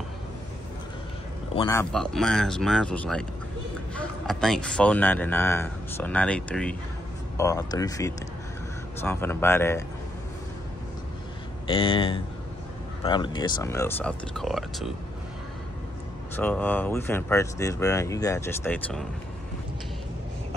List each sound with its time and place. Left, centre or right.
1.5 s speech: centre
11.6 s speech: centre
16.3 s speech: centre